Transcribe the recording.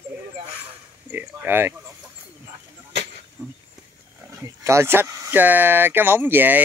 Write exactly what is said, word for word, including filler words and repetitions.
Rồi. Rồi xách cái móng về.